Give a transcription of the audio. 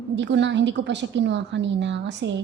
Hindi ko pa siya kinuha kanina kasi.